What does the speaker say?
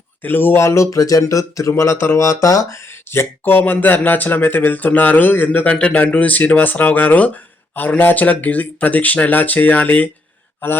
తెలుగు వాళ్ళు ప్రజెంట్ తిరుమల తర్వాత ఎక్కువ మంది అరుణాచలం అయితే వెళ్తున్నారు. ఎందుకంటే నండూరి శ్రీనివాసరావు గారు అరుణాచల గిరి ప్రదక్షిణ ఎలా చేయాలి, అలా.